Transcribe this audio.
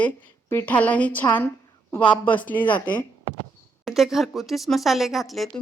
पिठालाही छान वाफ बसली जाते. इथे घरगुतीच मसाले घातले.